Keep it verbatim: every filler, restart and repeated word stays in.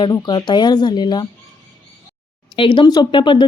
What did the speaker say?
ढोकळा तयार झालेला. एकदम सोप्या पद्धती.